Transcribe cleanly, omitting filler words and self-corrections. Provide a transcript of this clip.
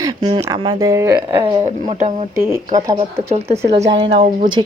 আমাদের মোটামুটি কথাবার্তা চলতেছিল, জানি না ও বুঝে।